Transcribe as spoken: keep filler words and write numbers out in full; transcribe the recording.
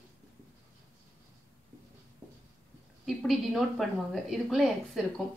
இப்படி டினோட் பண்ணுவாங்க. இதுக்குள்ளே எக்ஸ் இருக்கும்.